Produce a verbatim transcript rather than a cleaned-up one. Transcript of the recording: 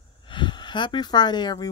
Happy Friday, everyone.